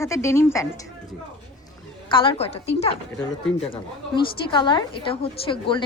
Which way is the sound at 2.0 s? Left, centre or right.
Centre.